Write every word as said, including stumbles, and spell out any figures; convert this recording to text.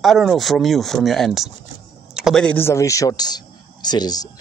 I don't know, from you, from your end. Oh, by the way, this is a very short series.